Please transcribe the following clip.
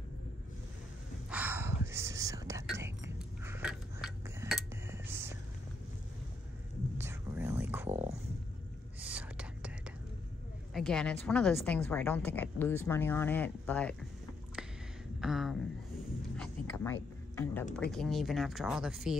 Oh, this is so tempting. Look at this. It's really cool. So tempted. Again, it's one of those things where I don't think I'd lose money on it, but I think I might end up breaking even after all the fees.